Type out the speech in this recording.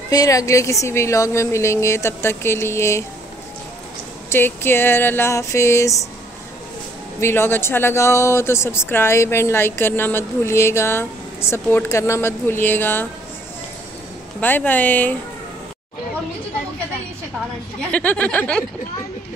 फिर अगले किसी व्लॉग में मिलेंगे, तब तक के लिए टेक केयर, अल्लाह हाफिज़। व्लॉग अच्छा लगा हो तो subscribe and like करना मत भूलिएगा, सपोर्ट करना मत भूलिएगा। Bye bye. और मुझे तो वो कहता है ये शैतान आंटी है।